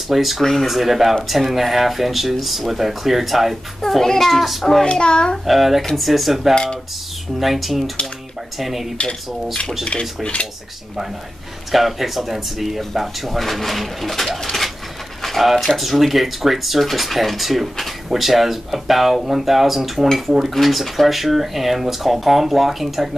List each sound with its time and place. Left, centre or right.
0.1 s speech: centre
0.4 s speech: centre
0.7 s speech: centre
3.8 s speech: centre
4.8 s a child's voice: left
5.4 s speech: centre
6.5 s a child's voice: left
7.3 s speech: centre
9.8 s cutlery: left
11.7 s speech: centre